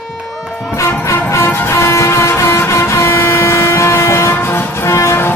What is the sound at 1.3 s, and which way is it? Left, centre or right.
Vehicle, left.